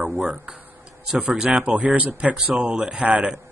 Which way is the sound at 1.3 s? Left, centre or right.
Centre.